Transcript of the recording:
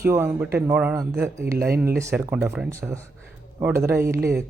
Q ಅಂದ್ಬಿಟ್ಟು ನೋಡೋಣ ಅಂದೆ ಈ ಲೈನಲ್ಲಿ ಸೇರಿಕೊಂಡೆ ಫ್ರೆಂಡ್ಸ್. ನೋಡಿದ್ರೆ ಇಲ್ಲಿ.